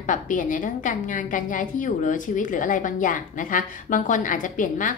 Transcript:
ปรับเปลี่ยนในเรื่องการงานการย้ายที่อยู่หรือชีวิตหรืออะไรบางอย่างนะคะ บางคนอาจจะเปลี่ยนมาก